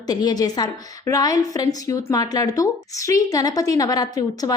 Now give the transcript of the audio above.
తెలియజేశారు. Royal friends youth మాట్లాడుతూ శ్రీ గణపతి నవరాత్రి ఉత్సవాలు.